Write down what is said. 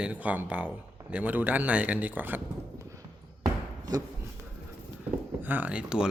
น้นความเบา เดี๋ยวมาดูด้านในกันดีกว่าครับ อึ๊บ อันนี้ตัว